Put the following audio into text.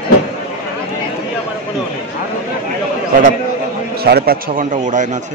কটা 5.5-6 ঘন্টা ওড়ায়ন আছে।